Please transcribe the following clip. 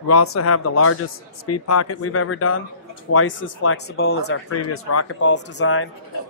We also have the largest speed pocket we've ever done, twice as flexible as our previous RocketBallz design.